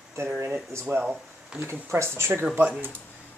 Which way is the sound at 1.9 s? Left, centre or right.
Right.